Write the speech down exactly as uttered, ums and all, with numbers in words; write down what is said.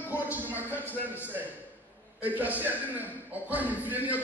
Coach no maka kyerɛ no sɛ atwa sɛ yɛde no ɔkɔ ahemfie ne.